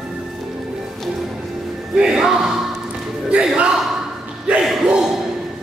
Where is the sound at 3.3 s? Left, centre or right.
Right.